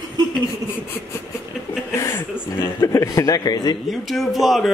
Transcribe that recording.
Isn't that crazy? YouTube vlogger.